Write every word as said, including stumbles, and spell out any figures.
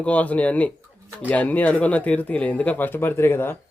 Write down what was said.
అనుకోవాల్సినవి అన్నీ ఇవన్నీ అనుకున్న తీరుతీలే, ఎందుకంటే ఫస్ట్ బర్త్డే కదా.